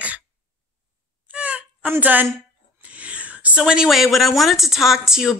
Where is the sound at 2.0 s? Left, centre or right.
Right.